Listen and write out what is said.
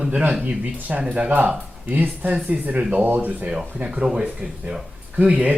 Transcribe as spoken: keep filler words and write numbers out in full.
분들은 이 which 안에다가 instances를 넣어주세요. 그냥 그러고 해석해 주세요. 그 예.